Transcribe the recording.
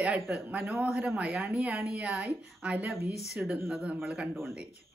ആയിട്ട് മനോഹരമായി അണിയണിയായി അല വീശിടുന്നത് നമ്മൾ കണ്ടുകൊണ്ടിരിക്കും.